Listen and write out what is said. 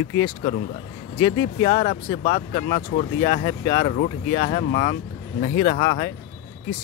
Request करूंगा। यदि प्यार आपसे बात करना छोड़ दिया है, प्यार रूठ गया है, मान नहीं रहा है, किसी।